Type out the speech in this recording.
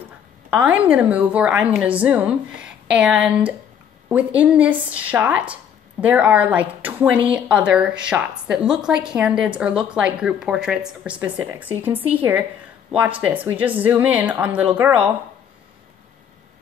I'm gonna move or I'm gonna zoom, and within this shot, there are like 20 other shots that look like candids or look like group portraits or specific. So you can see here, watch this. We just zoom in on little girl.